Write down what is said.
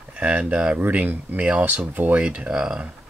And rooting may also void